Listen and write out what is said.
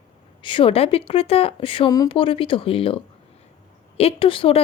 Soda বিক্রেতা সমপরিচিত হইল। একটু সোডা।